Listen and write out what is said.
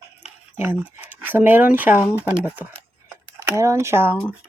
Yan. So, meron siyang, paano ba to? Meron siyang